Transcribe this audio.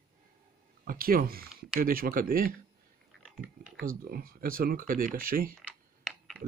Aqui, ó, eu deixo uma cadeia. Essa é a única cadeia que achei.